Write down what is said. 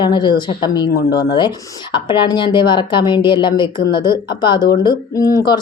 രതീഷേട്ടൻ മീൻ കൊണ്ടുവന്നത്. അപ്പോഴാണ് ഞാൻ ദേ വറക്കാൻ വേണ്ടിയെല്ലാം വെക്കുന്നത്. അപ്പോൾ അതുകൊണ്ട് കുറച്ച്.